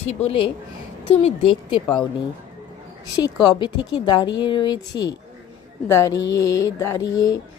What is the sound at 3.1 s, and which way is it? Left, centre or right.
Speech, centre.